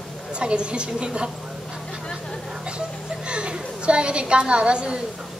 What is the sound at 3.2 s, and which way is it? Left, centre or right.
A woman's voice, right.